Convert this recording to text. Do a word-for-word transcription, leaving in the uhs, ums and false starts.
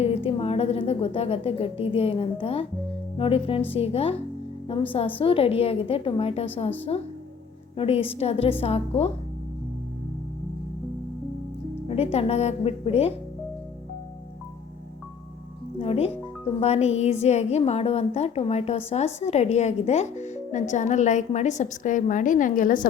ಈ ರೀತಿ ಮಾಡೋದ್ರಿಂದ ಗೊತ್ತಾಗತ್ತೆ ಗಟ್ಟಿ ಇದೆಯಾ ಏನಂತ. ನೋಡಿ ಫ್ರೆಂಡ್ಸ್, ಈಗ ನಮ್ಮ ಸಾಸು ರೆಡಿಯಾಗಿದೆ, ಟೊಮ್ಯಾಟೊ ಸಾಸು. ನೋಡಿ, ಇಷ್ಟಾದರೆ ಸಾಕು. ನೋಡಿ, ತಣ್ಣಗಾಕ್ಬಿಟ್ಬಿಡಿ. ನೋಡಿ, ತುಂಬಾ ಈಸಿಯಾಗಿ ಮಾಡುವಂಥ ಟೊಮೆಟೊ ಸಾಸ್ ರೆಡಿಯಾಗಿದೆ. ನನ್ನ ಚಾನಲ್ ಲೈಕ್ ಮಾಡಿ, ಸಬ್ಸ್ಕ್ರೈಬ್ ಮಾಡಿ. ನನಗೆಲ್ಲ.